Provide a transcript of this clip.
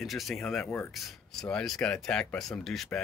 Interesting how that works. So I just got attacked by some douchebag.